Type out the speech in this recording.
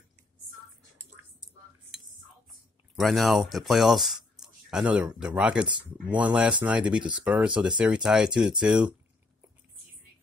Right now, the playoffs, I know the Rockets won last night. They beat the Spurs, so the series tied 2-2.